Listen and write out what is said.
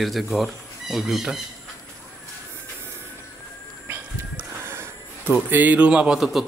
যে ঘর, ওই ভিউটা। তো এই রুম আপাতত।